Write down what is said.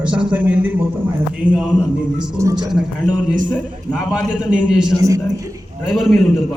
ప్రశాంతంగా వెళ్ళి మొత్తం ఆయనకి ఏం కావాలో నేను తీసుకొని వచ్చి ఆయనకు హ్యాండ్ ఓవర్ చేస్తే నా బాధ్యత నేను చేసిన అనే దానికి డ్రైవర్ మీద ఉంటుంది.